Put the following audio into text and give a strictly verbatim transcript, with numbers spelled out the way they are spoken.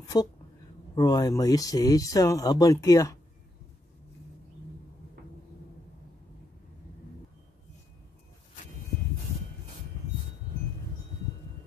Phúc, rồi Mỹ sẽ sơn ở bên kia.